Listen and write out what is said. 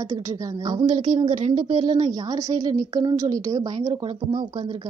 பார்த்துக்கிட்டு இருக்காங்க. அவங்களுக்கு இவங்க ரெண்டு பேர்ல நான் யார் சைட்ல நிக்கணும்னு சொல்லிட்டு பயங்கர குழப்பமா உட்காந்துருக்காங்க.